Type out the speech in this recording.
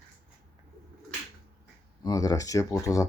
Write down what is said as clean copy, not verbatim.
No teraz ciepło to.